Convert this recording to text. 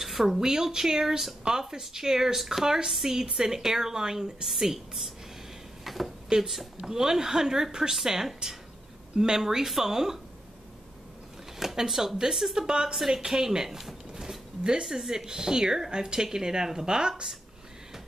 For wheelchairs, office chairs, car seats, and airline seats. It's 100% memory foam. And so this is the box that it came in. This is it here. I've taken it out of the box.